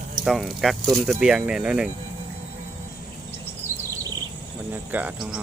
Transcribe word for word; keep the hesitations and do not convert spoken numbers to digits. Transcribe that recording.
ต้องกักตุนเสบียงเนี่ยหน่อยหนึ่ง บรรยากาศของเรา